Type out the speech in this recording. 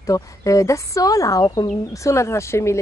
Da sola, sono andata a scegliermi.